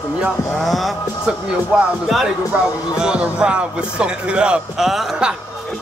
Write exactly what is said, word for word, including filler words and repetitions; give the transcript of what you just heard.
Yup. Uh-huh. Took me a while to figure out what was gonna rhyme, but soak it up. Uh-huh.